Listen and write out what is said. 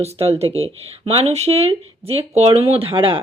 স্থল থেকে। মানুষের যে কর্মধারা।